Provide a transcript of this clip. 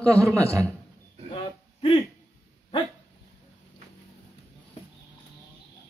Kehormatan. Kiri. Hei.